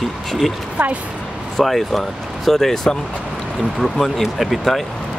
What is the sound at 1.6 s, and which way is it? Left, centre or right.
Speech, centre.